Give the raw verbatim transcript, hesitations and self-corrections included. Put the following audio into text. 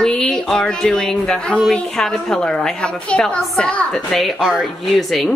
We are doing the Hungry Caterpillar. I have a felt set that they are using.